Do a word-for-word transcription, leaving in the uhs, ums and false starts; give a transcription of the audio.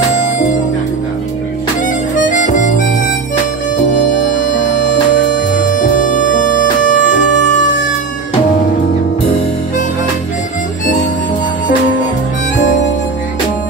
(no speech)